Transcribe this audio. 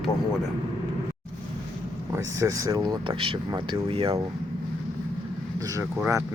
Погода. Ось це село, так, щоб мати уяву. Дуже акуратне.